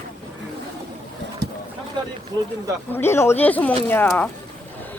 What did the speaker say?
우리는 어디에서 먹냐?